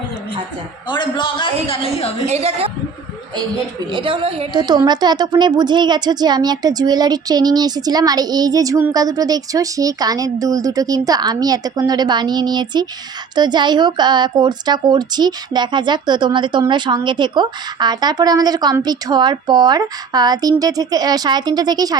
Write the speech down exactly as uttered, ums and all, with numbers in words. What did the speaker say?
আচ্ছা। ওরে ব্লগার তাহলেই হবে। এটাকে এই হেডপিন, এটা হলো হেড। তো তোমরা তো এতক্ষণে বুঝেই গেছো যে আমি একটা জুয়েলারি ট্রেনিংয়ে এসেছিলাম। আর এই যে ঝুমকা দুটো দেখছো, সেই কানের দুল দুটো কিন্তু আমি এতক্ষণ ধরে বানিয়ে নিয়েছি। তো যাই হোক, কোর্সটা করছি, দেখা যাক। তো তোমাদের তোমরা সঙ্গে থেকো। আর তারপরে আমাদের কমপ্লিট হওয়ার পর তিনটে থেকে সাড়ে তিনটে থেকে সাড়ে।